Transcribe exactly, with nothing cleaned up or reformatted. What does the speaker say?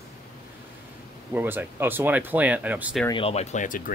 Where was I? Oh, so when I plant, and I'm staring at all my planted greens.